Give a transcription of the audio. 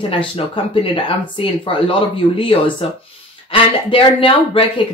International company that I'm seeing for a lot of you Leos. And they're now recognizing.